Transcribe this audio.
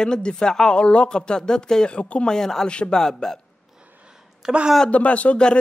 Difaaca oo loo qabta dadka ay xukumayaan Al-Shabaab. Qeybaha dambe soo gaaray.